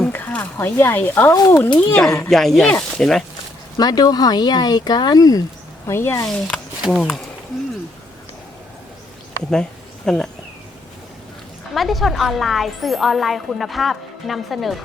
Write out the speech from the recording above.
ค่ะ หอยใหญ่ เอ้าเนี่ย ใหญ่ใหญ่ใหญ่ เนี่ย เห็นไหม มาดูหอยใหญ่กัน หอยใหญ่ อืม อืม เห็นไหมนั่นแหละ มติชนออนไลน์ สื่อออนไลน์คุณภาพนำเสนอ